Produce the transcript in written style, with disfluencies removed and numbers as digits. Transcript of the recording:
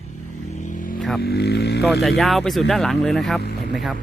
ครับ ก็จะยาวไปสุดด้านหลังเลยนะครับ เห็นไหมครับ